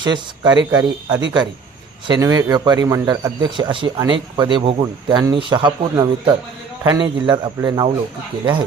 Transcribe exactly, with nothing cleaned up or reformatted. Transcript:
विशेष कार्यकारी अधिकारी, शेनवे व्यापारी मंडळ अध्यक्ष अशी अनेक पदे भोगून त्यांनी शहापूर नव्हे तर ठाणे जिल्ह्यात आपले नाव लौकिक केले आहे.